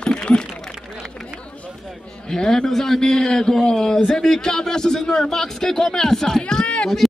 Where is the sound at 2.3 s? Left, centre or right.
Centre.